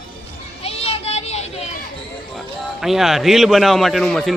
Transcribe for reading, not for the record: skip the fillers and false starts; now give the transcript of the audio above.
અહીંયા રીલ બનાવવા માટેનું મશીન.